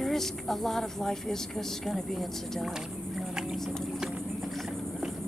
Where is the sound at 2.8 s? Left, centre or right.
Centre.